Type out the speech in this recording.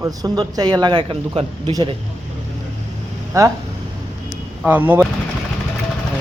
সুন্দর চাইয়া লাগা এখান দোকান দুই সাইডে। হ্যাঁ, মোবাইল।